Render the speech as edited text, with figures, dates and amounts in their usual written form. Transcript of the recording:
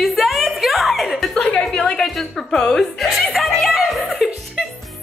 You said it's good! It's like I feel like I just proposed. She said yes!